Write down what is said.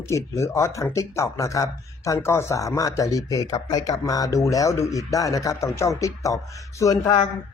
จิตหรือออสทาง TikTok นะครับ ท่านก็สามารถจะ replay กลับไปกลับมาดูแล้วดูอีกได้นะครับทางช่อง TikTok ส่วนทาง